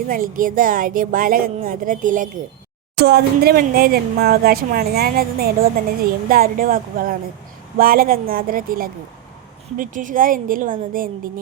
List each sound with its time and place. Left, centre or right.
0.1 s speech: right